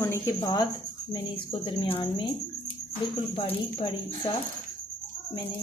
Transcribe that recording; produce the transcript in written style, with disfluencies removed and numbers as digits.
होने के बाद मैंने इसको दरमियान में बिल्कुल बारीक बारीक सा मैंने।